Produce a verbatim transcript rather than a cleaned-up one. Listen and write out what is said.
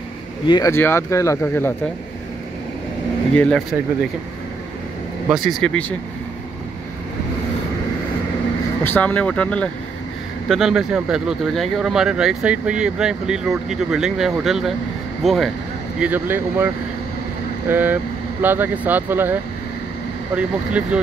ये अजियाद का इलाका कहलाता है। ये लेफ़्ट साइड पे देखें, बस इसके पीछे, और सामने वो टनल है। टनल में से हम पैदल होते हुए जाएंगे। और हमारे राइट साइड पे ये इब्राहिम खलील रोड की जो बिल्डिंग्स हैं, होटल्स हैं, वो हैं। ये जबल उमर प्लाजा के साथ वाला है। और ये मुख्तलिफ जो।